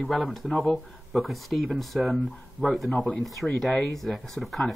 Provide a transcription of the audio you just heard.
Relevant to the novel because Stevenson wrote the novel in 3 days, a sort of kind of